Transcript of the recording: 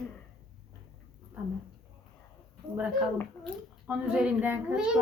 Tamam. Bırakalım. 10 üzerinden kaç?